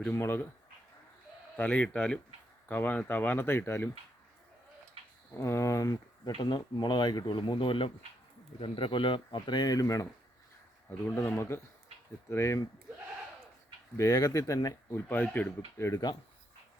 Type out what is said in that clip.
കുരുമുളക് തലയിട്ടാലും തവാനത്തെ ഇട്ടാലും പെട്ടെന്ന് മുളകായി കിട്ടുകയുള്ളൂ. 3 കൊല്ലം 2.5 കൊല്ലം അത്രയെങ്കിലും വേണം. അതുകൊണ്ട് നമുക്ക് എത്രയും വേഗത്തിൽ തന്നെ ഉൽപ്പാദിപ്പിച്ചെടുക്കാം.